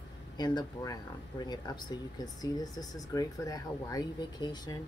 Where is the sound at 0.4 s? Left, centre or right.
Centre.